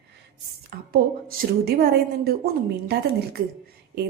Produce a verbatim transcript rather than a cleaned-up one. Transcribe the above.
അപ്പോൾ ശ്രുതി പറയുന്നുണ്ട്, ഒന്ന് മിണ്ടാതെ നിൽക്ക്.